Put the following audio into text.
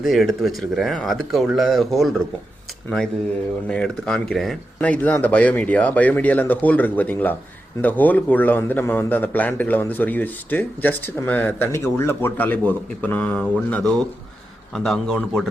எடுத்து வச்சுருக்கிறேன். அதுக்கு உள்ள ஹோல் இருக்கும். நான் இது ஒன்று எடுத்து காமிக்கிறேன். ஆனால் இதுதான் அந்த பயோமீடியாவில் அந்த ஹோல் இருக்குது பார்த்தீங்களா? இந்த ஹோலுக்கு உள்ளே வந்து நம்ம வந்து அந்த பிளான்ட்டுகளை வந்து சொருகி வச்சுட்டு ஜஸ்ட் நம்ம தண்ணிக்கு உள்ளே போட்டாலே போதும். இப்போ நான் ஒன்று அதோ அந்த அங்கே ஒன்று போட்டு.